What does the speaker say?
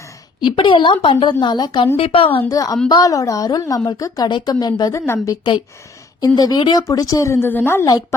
இப்படியெல்லாம் பண்றதுனால கண்டிப்பா வந்து அம்பாளோட அருள் நம்மளுக்கு கிடைக்கும் என்பது நம்பிக்கை. இந்த வீடியோ பிடிச்சிருந்ததுன்னா லைக்.